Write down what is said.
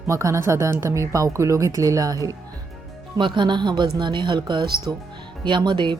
मखाना साधारणतः मी पाव किलो घेतलेला आहे. मखाना हा वजनाने हलका असतो. यामध्ये